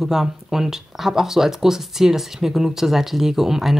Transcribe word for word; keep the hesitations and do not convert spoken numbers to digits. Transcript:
Rüber und habe auch so als großes Ziel, dass ich mir genug zur Seite lege, um eine